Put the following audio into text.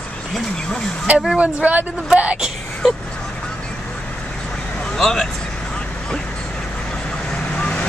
Everyone's riding in the back. I love it.